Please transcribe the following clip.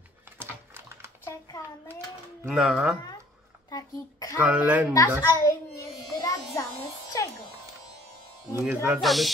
Czekamy na taki kalendarz, ale nie zdradzamy z czego. Nie zdradzamy.